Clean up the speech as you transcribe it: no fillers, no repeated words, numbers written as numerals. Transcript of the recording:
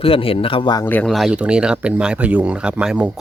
พื่อนๆเห็นนะครับ วางเรียงรายอยู่ตรงนี้นะครับ เป็นไม้พยุงนะครับ ไม้มงค